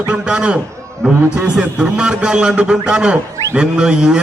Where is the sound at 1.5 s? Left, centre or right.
Centre.